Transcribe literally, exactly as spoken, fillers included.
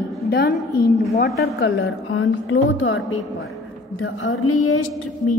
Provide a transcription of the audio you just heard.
Done in watercolor on cloth or paper. The earliest.